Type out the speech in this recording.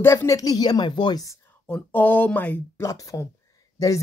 Definitely hear my voice on all my platform. There is.